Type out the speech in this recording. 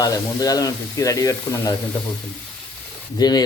ముందుగా మేము పిసికి రెడీ పెట్టుకున్నాం కదా చింతపులుసుని. దీన్ని.